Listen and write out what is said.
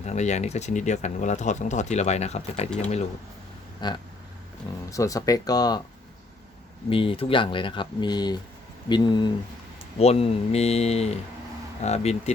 ทางระยางนี่ก็ชนิดเดียวกันเวลาถอดต้องถอดทีละใบนะครับถ้าใครที่ยังไม่รู้ นะฮะ ส่วนสเปคก็ มีทุกอย่างเลยนะครับ มีบิน วนมี บินติด